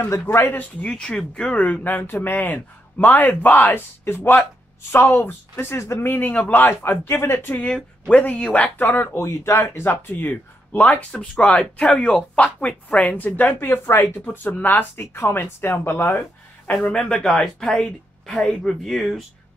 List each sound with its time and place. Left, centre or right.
0.0 s a man's voice: left
16.8 s speech: centre